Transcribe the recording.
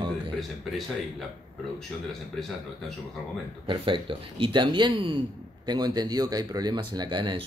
De empresa a empresa, y la producción de las empresas no está en su mejor momento. Perfecto. Y también tengo entendido que hay problemas en la cadena de